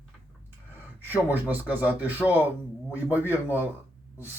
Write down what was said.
Що можна сказати? Що, ймовірно,